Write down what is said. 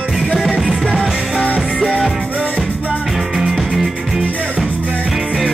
Can't stop myself from crying.